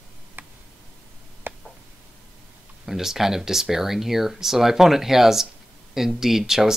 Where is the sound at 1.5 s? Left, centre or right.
Right.